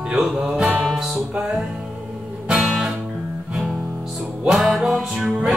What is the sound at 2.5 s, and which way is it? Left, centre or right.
Music, centre.